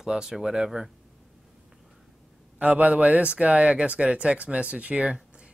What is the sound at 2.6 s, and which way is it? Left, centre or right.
Speech, right.